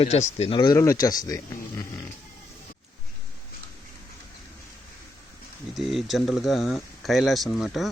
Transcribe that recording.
వచ్చేస్తుంది, 45 రోజులు వచ్చేస్తుంది. ఇది జనరల్గా కైలాస్ అనమాట.